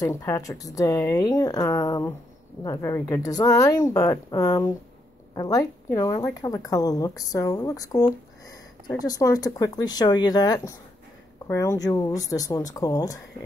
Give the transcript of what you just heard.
St. Patrick's Day. Not very good design, but I like, you know, I like how the color looks, so it looks cool. So I just wanted to quickly show you that. Crown Jewelz, this one's called.